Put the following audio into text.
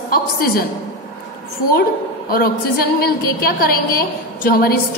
Oxygen. Food और oxygen मिलके क्या करेंगे, जो हमारी